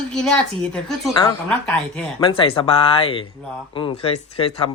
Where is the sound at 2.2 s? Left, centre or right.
Centre.